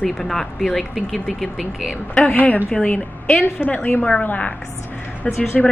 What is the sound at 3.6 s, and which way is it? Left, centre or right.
A woman's voice, left.